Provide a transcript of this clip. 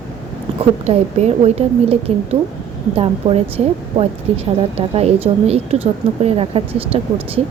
খুব টাইপের, ওইটা মিলে কিন্তু দাম পড়েছে 35,000 টাকা। এই জন্য একটু যত্ন করে রাখার চেষ্টা করছি।